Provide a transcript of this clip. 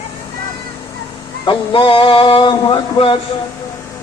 Allahu Ekber.